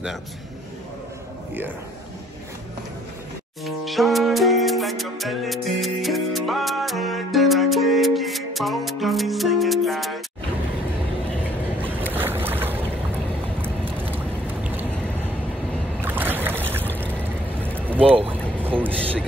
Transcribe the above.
Snaps. Yeah. Shawty's like a melody in my head that I can't keep out. Got me singing like. Whoa, holy shit.